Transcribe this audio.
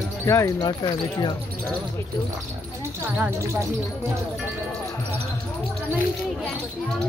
क्या इलाका है देखिए आप।